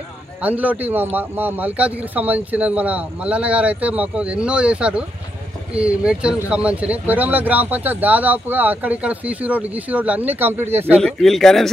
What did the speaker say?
అందులోటి మా మల్కాజ్గిరికి సంబంధించిన మన మల్లన్న గారు అయితే మాకు ఎన్నో చేశారు. ఈ మేడ్చల్కి సంబంధించిన కొర్రెముల గ్రామ పంచాయతీ దాదాపుగా అక్కడిక్కడ సీసీ రోడ్లు గీసీ రోడ్లు అన్నీ కంప్లీట్ చేశారు.